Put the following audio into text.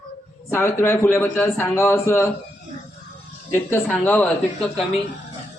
सावित्रीबाई फुलेबद्दल सांगावं असं जितकं सांगावं तितकं कमी.